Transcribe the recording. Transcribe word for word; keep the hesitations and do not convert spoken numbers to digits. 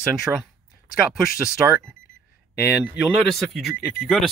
Sentra. It's got push to start, and you'll notice if you if you go to